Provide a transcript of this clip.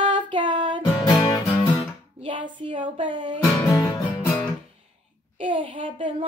Of God. Yes, he obeyed. It had been